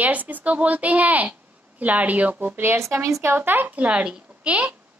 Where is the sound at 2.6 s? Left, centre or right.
Right.